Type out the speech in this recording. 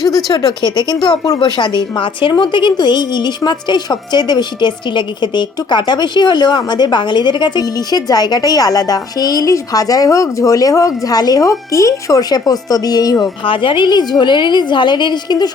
শুধু ছোট, খেতে কিন্তু অপূর্ব স্বাদের। মাছের মধ্যে কিন্তু এই ইলিশ মাছটাই সবচাইতে বেশি টেস্টি লাগে খেতে। একটু কাটা বেশি হলেও আমাদের বাঙালিদের কাছে ইলিশের জায়গাটাই আলাদা। সেই ইলিশ ভাজায় হোক, ঝোলে হোক, ঝালে হোক, কি সর্ষে পোস্ত দিয়েই হোক, ভাজার ইলিশ, ঝোলের ইলিশ, ঝালের ইলিশ কিন্তু।